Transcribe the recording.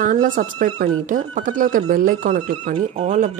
சேனலை சப்ஸ்கிரைப் பண்ணிவிட்டு பக்கத்தில் இருக்க பெல் ஐக்கானை கிளிக் பண்ணி ஆல்.